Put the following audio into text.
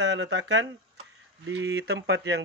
Letakkan di tempat yang